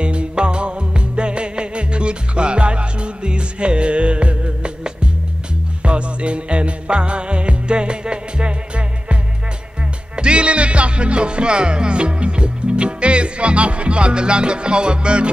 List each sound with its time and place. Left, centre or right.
0.0 s music: right